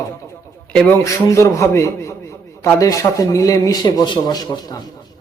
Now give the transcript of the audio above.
এবং সুন্দরভাবে তাদের সাথে মিলেমিশে বসবাস করতাম।